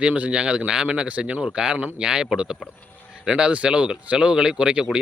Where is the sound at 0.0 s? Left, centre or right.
Right.